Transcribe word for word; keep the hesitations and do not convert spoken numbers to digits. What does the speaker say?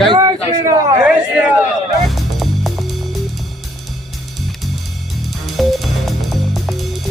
Jai Shriram.